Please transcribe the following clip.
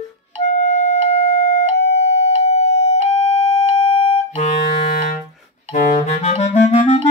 (no speech)